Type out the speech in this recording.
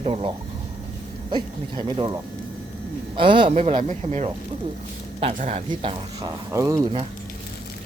โดนหลอก เอ้ยไม่ใช่ไม่โดนหลอก เออ ไม่เป็นไรไม่ใช่ไม่หลอกก็คือต่างสถานที่ต่างราคา เออนะ